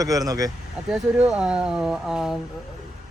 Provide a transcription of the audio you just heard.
ഒക്കെ വരുന്നൊക്കെ? അത്യാവശ്യം ഒരു